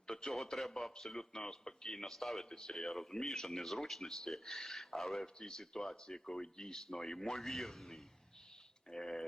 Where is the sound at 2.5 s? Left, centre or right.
Centre.